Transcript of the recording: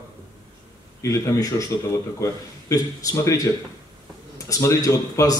Или там еще что-то вот такое. То есть, смотрите, вот по